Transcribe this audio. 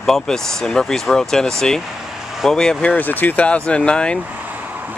Bumpus in Murfreesboro, Tennessee. What we have here is a 2009.